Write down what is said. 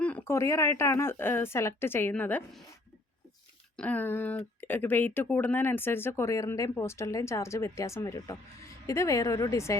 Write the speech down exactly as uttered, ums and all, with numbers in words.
കൊറിയറായിട്ടാണ് select ചെയ്യുന്നത്. Wait കൂടുന്നതിനനുസരിച്ച് കൊറിയറിന്റെയും പോസ്റ്റലിന്റെയും charge വ്യത്യാസം വരും കേട്ടോ. ഇത് വേറൊരു ഡിസൈൻ.